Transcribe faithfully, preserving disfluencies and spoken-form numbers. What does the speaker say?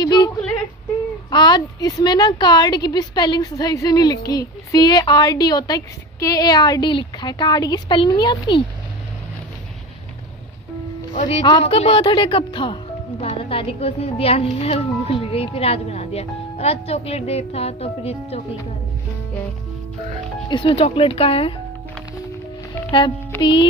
भी आज इसमें ना कार्ड की भी स्पेलिंग सही से नहीं लिखी। सी A R D होता है, के A R D लिखा है, कार्ड की स्पेलिंग नहीं आती। और ये आपका बर्थडे कब था? बारह तारीख को। उसने दिया नहीं, भूल गई, फिर आज बना दिया। और आज चॉकलेट डे था तो फिर इस चॉकलेट इसमें चॉकलेट का है। हैप्पी।